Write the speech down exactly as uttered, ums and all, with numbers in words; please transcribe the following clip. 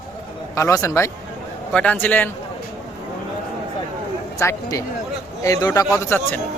ভালো আছেন ভাই? কয়টা আনছিলেন? চারটে। এই দুটা কত চাচ্ছেন?